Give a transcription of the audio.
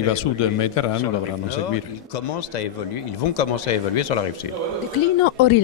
Riva sud del Mediterraneo dovranno seguire. Ils vont commencer à évoluer sur la rive sud. Declino o